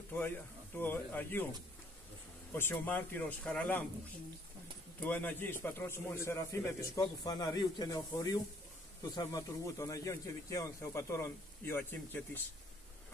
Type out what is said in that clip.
Του Αγίου Οσιομάρτυρος Χαραλάμπους, του εν Αγίοις Πατρός ημών Σεραφείμ Επισκόπου Φαναρίου και Νεοχωρίου, του Θαυματουργού των Αγίων και Δικαίων Θεοπατώρων Ιωακείμ και της.